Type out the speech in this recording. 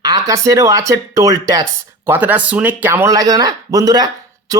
আকাশেরও আছে toll tax. কথাটা শুনে কেমন লাগে না বন্ধুরা?